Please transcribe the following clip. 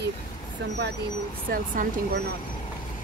If somebody will sell something or not.